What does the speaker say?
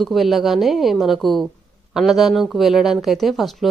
ముందుకు వెళ్ళగానే మనకు అన్నదానంకు వెళ్ళడానికైతే ఫస్ట్ ఫ్లోర్.